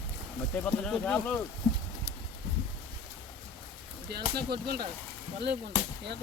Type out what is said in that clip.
మట్టి అయిపోతుంది చేపలు. వెళ్తున్నా కొట్టుకుంటా మళ్ళీ.